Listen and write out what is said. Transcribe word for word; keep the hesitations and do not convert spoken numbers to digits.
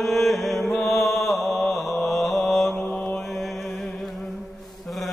Emanuel.